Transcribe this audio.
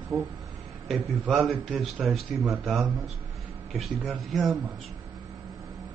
Επιβάλλεται στα αισθήματά μας και στην καρδιά μας.